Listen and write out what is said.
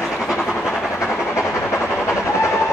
(no speech)